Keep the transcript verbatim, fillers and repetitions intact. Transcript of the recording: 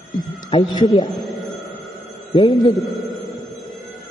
ஐஸ்வர்யா எழுந்தது.